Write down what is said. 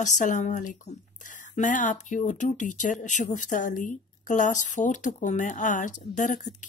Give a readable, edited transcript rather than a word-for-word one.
अस्सलाम वालेकुम। मैं आपकी Urdu teacher Shagufta Ali, class fourth को मैं आज दरख्त की।